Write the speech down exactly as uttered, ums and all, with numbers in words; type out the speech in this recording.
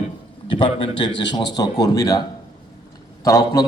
ডিপার্টমেন্টের যে সমস্ত কর্মীরা, তারা অক্লান্ত।